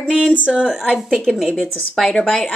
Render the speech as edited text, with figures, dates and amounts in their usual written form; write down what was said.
So I'm thinking maybe it's a spider bite.